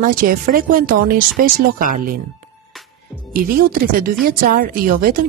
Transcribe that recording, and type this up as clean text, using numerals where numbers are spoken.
Që e frekuentonin shpesh lokalin. I riu 32 vjeçar jo vetëm.